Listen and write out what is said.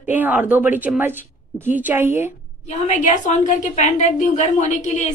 हैं और 2 बड़ी चम्मच घी चाहिए। यहाँ मैं गैस ऑन करके पैन रख दी हूँ गर्म होने के लिए।